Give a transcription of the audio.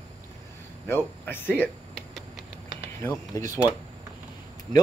Nope, I see it. Nope, they just want.